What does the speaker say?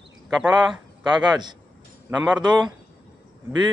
कपड़ा, कागज। Number 2 B.